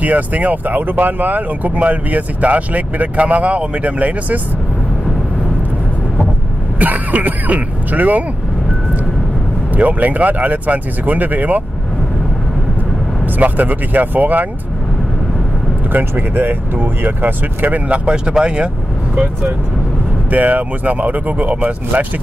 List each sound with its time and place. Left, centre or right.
0.0 s speech: right
6.8 s speech: right
9.8 s speech: right
13.4 s speech: right
15.9 s speech: right; by 18.7 s centre
20.2 s speech: right